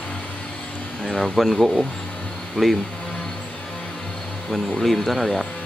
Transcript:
Đây là vân gỗ lim, vân gỗ lim rất là đẹp.